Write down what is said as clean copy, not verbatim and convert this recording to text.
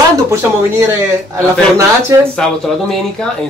Quando possiamo venire alla Fornace? Sabato e la domenica e in